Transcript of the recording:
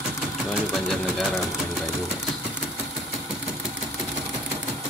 Cuma di Banjarnegara, bukan Banyumas.